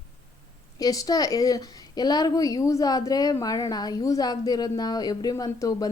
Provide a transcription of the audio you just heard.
ಎಲ್ಲರಿಗೂ ಯೂಸ್ ಆದರೆ ಮಾಡೋಣ, ಯೂಸ್ ಆಗದಿರೋದನ್ನ ಎವ್ರಿ ಮಂತು ಬಂದು.